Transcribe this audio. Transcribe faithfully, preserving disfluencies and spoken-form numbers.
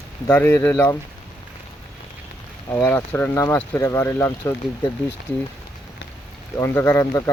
দাঁড়িয়ে রইলাম। আবার আসরের নামাজ পড়ে বাড়িলাম, চৌদিক দিয়ে বৃষ্টি, অন্ধকার অন্ধকার।